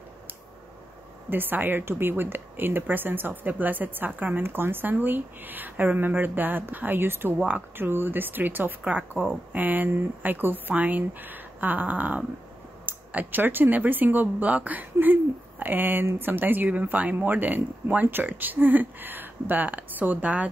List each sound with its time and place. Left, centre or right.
1.3 s a woman's voice: right